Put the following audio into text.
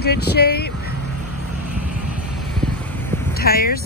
Good shape. Tires.